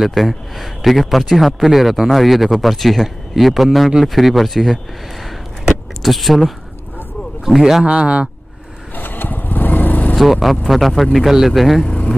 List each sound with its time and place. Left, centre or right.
0.0 s speech: centre
6.0 s speech: centre
7.8 s speech: right
8.9 s vehicle: left
10.1 s speech: centre
11.8 s vehicle: left